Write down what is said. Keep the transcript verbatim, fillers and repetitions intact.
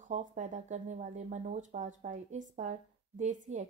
खौफ पैदा करने वाले मनोज बाजपेयी इस बार देसी।